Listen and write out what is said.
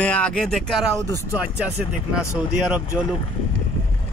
मैं आगे दिखा रहा हूँ दोस्तों, अच्छा से देखना। सऊदी अरब जो लोग।